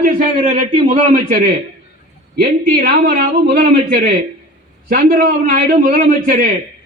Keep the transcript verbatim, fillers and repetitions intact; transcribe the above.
ராஜசேகர ரெட்டி முதலமைச்சர், என் டி ராமராவ் முதலமைச்சர், சந்திரபாபு நாயுடு முதலமைச்சர்.